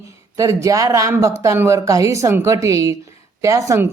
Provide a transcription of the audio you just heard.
तर ज्या राम भक्तांवर काही संकट येईल त्या.